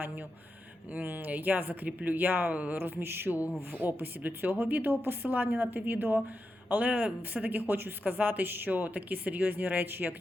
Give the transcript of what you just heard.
Я закріплю, я розміщу в описі до цього відео посилання на те відео. Але все-таки хочу сказати, що такі серйозні речі, як